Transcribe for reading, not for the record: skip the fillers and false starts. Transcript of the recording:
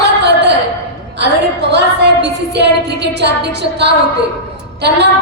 कळतंय आदरणीय पवार साहेब बीसीसीआय आणि क्रिकेटचे अध्यक्ष का होते. त्यांना.